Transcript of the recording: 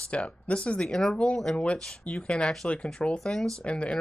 Step. This is the interval in which you can actually control things, and the